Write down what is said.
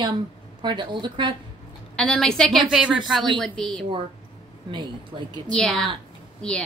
I'm part of the older crowd. And then my second favorite probably would be for me. Like, it's not. Yeah.